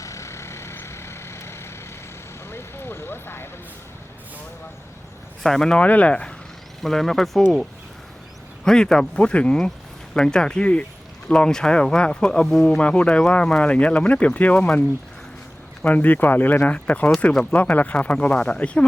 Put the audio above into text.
มันไม่ฟู่หรือว่าสายมัน น้อยวะ สายมันน้อยด้วยแหละ มันเลยไม่ค่อยฟู่ เฮ้ย แต่พูดถึงหลังจากที่ลองใช้แบบว่าพวก Abu มาพวก Daiwa มาอะไรเงี้ย เราไม่ได้เปรียบเทียบว่ามันดีกว่าหรืออะไรนะ แต่ความรู้สึกแบบรอกในราคา1,000กว่าบาทอะไอ้ที่